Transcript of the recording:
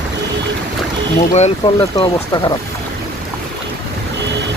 Mobile পড়লে তো অবস্থা খারাপ।